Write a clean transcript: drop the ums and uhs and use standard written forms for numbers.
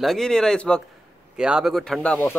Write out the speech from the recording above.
लग ही नहीं रहा इस वक्त कि यहाँ पे कोई ठंडा मौसम।